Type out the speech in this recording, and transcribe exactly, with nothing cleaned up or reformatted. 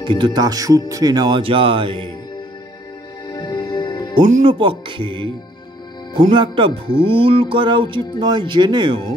কিন্তু তা শুধরে নেওয়া যায়। অন্য পক্ষে কোনো একটা ভুল করা উচিত নয় জেনেও।